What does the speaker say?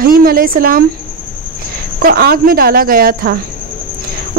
अलैहिस्सलाम को आग में डाला गया था।